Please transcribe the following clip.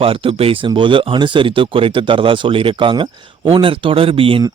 பார்த்து பேசும்போது அனுசரித்து குறைத்து தரதா சொல்லியிருக்காங்க. ஓனர் தொடர்பு எண்.